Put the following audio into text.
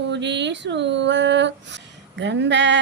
ಪೂಜಿಸುವ. ಗಂಧ.